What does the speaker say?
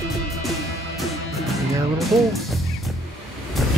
We got a little hole.